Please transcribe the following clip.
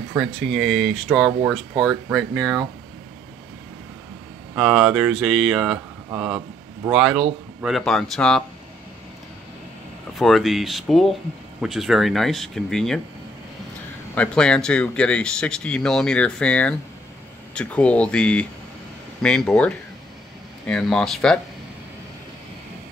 Printing a Star Wars part right now. There's a bridle right up on top for the spool, which is very nice, convenient. I plan to get a 60 millimeter fan to cool the main board and MOSFET.